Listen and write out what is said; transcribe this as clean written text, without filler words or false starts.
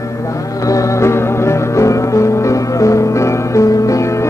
(no speech)